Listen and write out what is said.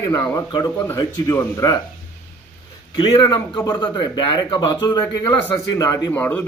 ನಾವು ಕಡ್ಕೊಂಡು ಹಚ್ಚಿದೀವಿ ಅಂದ್ರೆ ಕ್ಲಿಯರ್ ನಮ್ ಕಬ್ಬು ಬರ್ತೈತ್ರಿ. ಬ್ಯಾರೆ ಕಬ್ಬು ಹಚ್ಚೋದು ಬೇಕಾಗಿಲ್ಲ, ಸಸಿ ನಾಟಿ ಮಾಡೋದು.